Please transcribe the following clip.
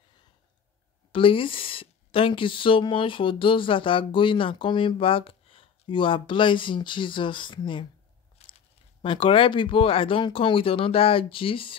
Please, thank you so much for those that are going and coming back. You are blessed in Jesus' name. My correct people, I don come with another gist.